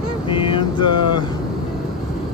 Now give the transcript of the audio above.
And